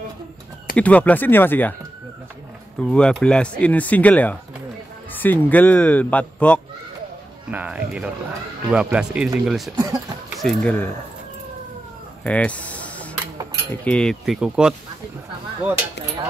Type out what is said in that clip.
Ini 12 in ya, Mas ya? 12 in single ya? Single 4 box. Nah, ini lur. 12 in single single. Yes. Iki dikukut.